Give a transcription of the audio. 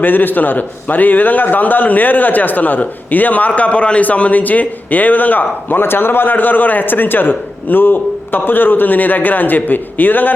బెదిరిస్తున్నారు. మరి ఈ విధంగా దందాలు నేరుగా చేస్తున్నారు. ఇదే మార్కాపురానికి సంబంధించి ఏ విధంగా మొన్న చంద్రబాబు నాయుడు గారు కూడా హెచ్చరించారు, నువ్వు తప్పు జరుగుతుంది నీ దగ్గర అని చెప్పి. ఈ విధంగా.